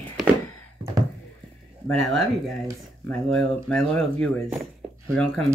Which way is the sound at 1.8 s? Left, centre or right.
Centre.